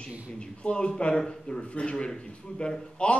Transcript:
Machine cleans your clothes better, the refrigerator keeps food better. All